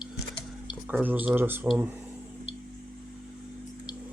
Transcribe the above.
Покажу зараз вам.